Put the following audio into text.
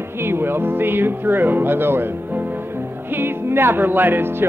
He will see you through. I know it. He's never let his children.